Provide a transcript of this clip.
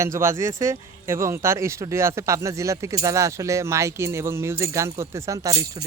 বাজিয়েছে এবং তার স্টুডিও আছে পাবনা জেলা থেকে। যারা আসলে মাইকিন এবং মিউজিক গান করতে চান তার স্টুডিও।